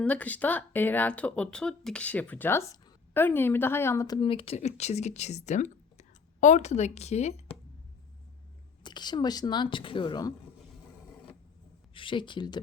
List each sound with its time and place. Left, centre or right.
0.0 s speech: centre; by 7.4 s left
8.8 s speech: centre
11.9 s speech: centre